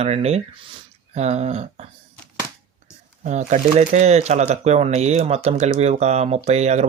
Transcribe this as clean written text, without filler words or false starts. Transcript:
అండి. కడ్డీలు అయితే చాలా తక్కువే ఉన్నాయి. మొత్తం కలిపి ఒక 30.